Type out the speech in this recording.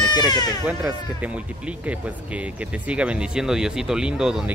Donde quiera que te encuentres, que te multiplique, pues que te siga bendiciendo Diosito lindo, donde